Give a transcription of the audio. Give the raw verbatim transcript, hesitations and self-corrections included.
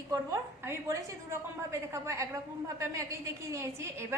করব। আমি বলেছি দুরকমভাবে দেখাবো, একরকমভাবে আমি আগেই দেখিয়ে নিয়েছি। এবার।